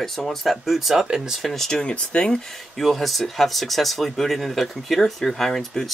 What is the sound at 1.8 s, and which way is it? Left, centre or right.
Speech, left.